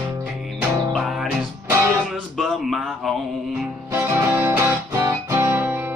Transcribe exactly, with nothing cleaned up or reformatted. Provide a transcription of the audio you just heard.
Ain't nobody's business but my own.